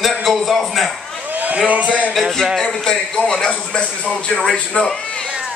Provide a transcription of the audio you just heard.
Nothing goes off now. You know what I'm saying? They keep everything going. That's what's messing this whole generation up.